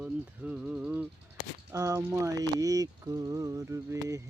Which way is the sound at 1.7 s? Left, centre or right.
Right.